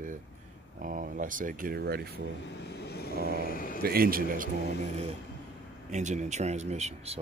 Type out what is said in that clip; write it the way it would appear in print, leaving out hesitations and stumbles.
Like I said, get it ready for the engine that's going in here, engine and transmission. So.